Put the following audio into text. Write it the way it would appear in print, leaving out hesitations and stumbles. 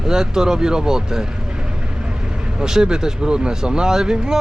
Letto robi robotę. No szyby też brudne są, no ale no.